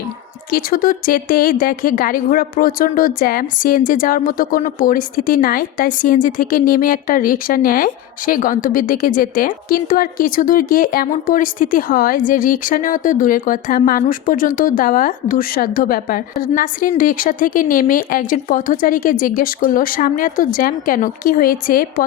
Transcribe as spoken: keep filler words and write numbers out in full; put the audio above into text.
কিছু দূর যেতেই দেখে গাড়ি ঘোড়া প্রচণ্ড জ্যাম, সিএনজি যাওয়ার মতো কোনো পরিস্থিতি নাই। তাই সিএনজি থেকে নেমে একটা রিক্সা নেয় সে গন্তব্যের দিকে যেতে। কিন্তু আর কিছু দূর গিয়ে এমন পরিস্থিতি হয় যে রিক্সা নেওয়া তো দূরের কথা, মানুষ পর্যন্ত দেওয়া দুঃসাধ্য ব্যাপার। নাসরিন রিক্সা থেকে নেমে একজন পথচারীকে জিজ্ঞেস করলো, সামনে এত জ্যাম কেন, কি হয়েছে?